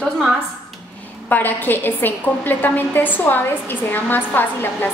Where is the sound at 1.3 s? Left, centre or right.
Left.